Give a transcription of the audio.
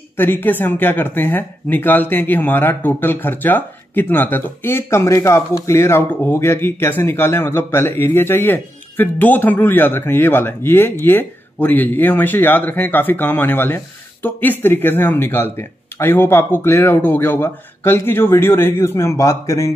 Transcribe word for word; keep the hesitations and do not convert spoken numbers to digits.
तरीके से हम क्या करते हैं, निकालते हैं कि हमारा टोटल खर्चा कितना आता है। तो एक कमरे का आपको क्लियर आउट हो गया कि कैसे निकालना है, मतलब पहले एरिया चाहिए, फिर दो थंब रूल याद रखना, ये वाला है, ये ये और ये ये हमेशा याद रखें, काफी काम आने वाले हैं। तो इस तरीके से हम निकालते हैं। I hope आपको क्लियर आउट हो गया होगा। कल की जो वीडियो रहेगी उसमें हम बात करेंगे।